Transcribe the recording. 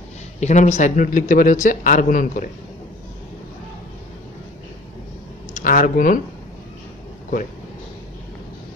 এখানে আমরা side note লিখতে পারি হচ্ছে আর গুণন করে, আর গুণন করে।